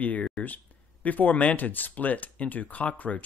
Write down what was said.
years before mantids split into cockroaches.